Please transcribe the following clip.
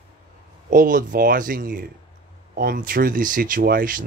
All advising you on through this situation.